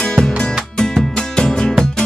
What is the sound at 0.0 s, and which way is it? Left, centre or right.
Music, centre.